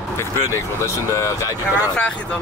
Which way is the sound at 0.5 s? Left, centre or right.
Left.